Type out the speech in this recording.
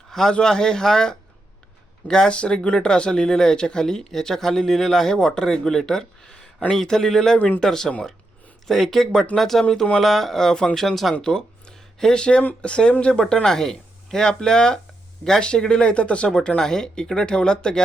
हा जो आहे हा गॅस रेग्युलेटर असं लिहिलेलं आहे याच्या खाली. ह्याच्या खाली लिहिलेलं आहे वॉटर रेग्युलेटर आणि इथं लिहिलेलं आहे विंटर समर. तर एक एक बटनाचा मी तुम्हाला फंक्शन सांगतो. हे सेम सेम जे बटन आहे, हे आपल्या गॅस शेगडीला इथं तसं बटन आहे. इकडे ठेवलात तर गॅस.